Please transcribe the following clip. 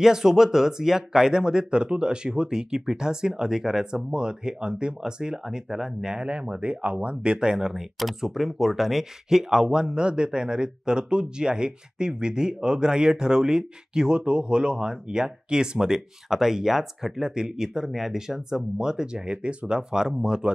यासोबतच या कायद्यामध्ये तरतूद अशी होती की पीठासीन अधिकाऱ्याचं मत हे अंतिम असेल आणि त्याला न्यायालयामध्ये आव्हान देता येणार नाही. पण सुप्रीम कोर्टाने हे आव्हान न देता येणारी तरतूद जी आहे ती विधी अग्राह्य ठरवली किहोतो होलोहान या केसमध्ये. आता याच खटल्यातील इतर न्यायाधीशांचं मत जे आहे ते सुद्धा फार महत्त्वाचं.